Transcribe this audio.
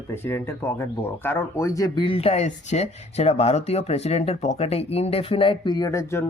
প্রেসিডেন্টের পকেট বড়, কারণ ওই যে বিলটা এসছে সেটা ভারতীয় প্রেসিডেন্টের পকেটে ইনডেফিনাইট পিরিয়ডের জন্য।